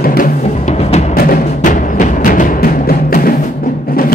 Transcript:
(no speech)